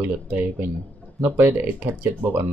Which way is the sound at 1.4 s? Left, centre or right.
Right.